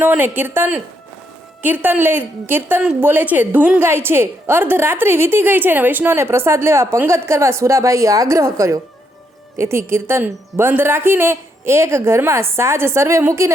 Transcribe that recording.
વૈષ્ણવને કીર્તન બોલે છે, ધૂન ગાય છે. અર્ધરાત્રિ વીતી ગઈ છે અને વૈષ્ણવને પ્રસાદ લેવા પંગત કરવા સુરાભાઈએ આગ્રહ કર્યો. તેથી કીર્તન બંધ રાખીને એક ઘરમાં સાજ સર્વે મૂકીને.